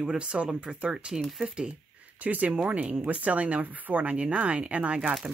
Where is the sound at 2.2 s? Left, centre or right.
Right.